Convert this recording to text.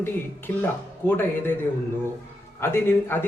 ఖిల్లా కోట ఏదైతే ఉందో అది.